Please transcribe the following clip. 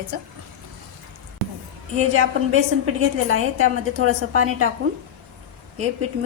हे जे आपण बेसन पीठ घेतलेलं आहे त्यामध्ये थोडंसं पाणी टाकून हे पीठ.